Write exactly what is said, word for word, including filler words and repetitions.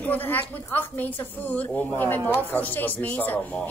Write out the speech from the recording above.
Ek moet agt mense voer en my ma voer ses mense.